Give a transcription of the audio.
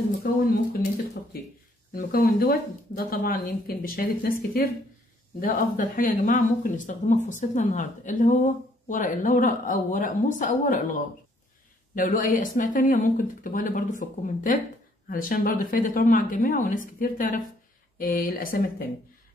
المكون ممكن ان انت تحطيه. المكون دوت ده طبعا يمكن بشهادة ناس كتير، ده أفضل حاجة يا جماعة ممكن نستخدمها في وصفتنا النهارده، اللي هو ورق اللورا أو ورق موسى أو ورق الغار. لو له اي أسماء تانية ممكن تكتبوها لي برضو في الكومنتات، علشان برضو الفايدة تعم على الجميع وناس كتير تعرف الاسامي التانية.